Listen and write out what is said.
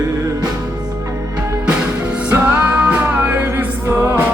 Зайві слова.